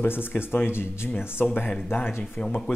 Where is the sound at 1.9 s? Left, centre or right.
Left.